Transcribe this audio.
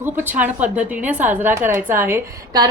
खूप छान पद्धतीने साजरा करायचा आहे, कारण.